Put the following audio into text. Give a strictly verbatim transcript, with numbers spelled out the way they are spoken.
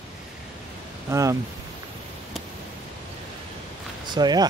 Um, so yeah.